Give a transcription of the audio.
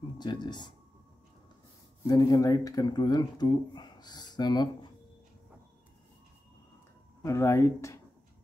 Judges. Then you can write conclusion. To sum up, write.